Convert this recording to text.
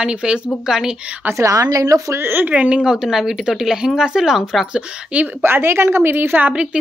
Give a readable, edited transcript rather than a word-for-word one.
కానీ ఫేస్బుక్ కానీ అసలు ఆన్లైన్లో ఫుల్ ట్రెండింగ్ అవుతున్నాయి వీటితోటి లెహెంగాస్, లాంగ్ ఫ్రాక్స్. అదే కనుక మీరు ఈ ఫ్యాబ్రిక్.